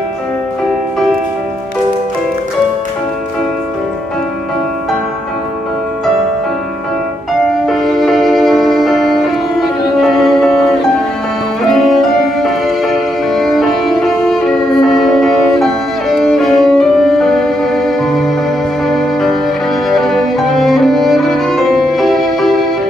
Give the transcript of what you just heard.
(no speech)